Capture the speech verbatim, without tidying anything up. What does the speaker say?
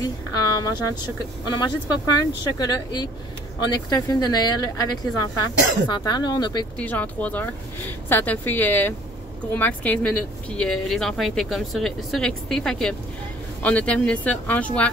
En mangeant du chocolat. On a mangé du popcorn, du chocolat et on a écouté un film de Noël avec les enfants. On s'entend, là, on n'a pas écouté genre trois heures. Ça a fait euh, gros max quinze minutes. Puis euh, les enfants étaient comme sur, surexcités. Fait que on a terminé ça en jouant.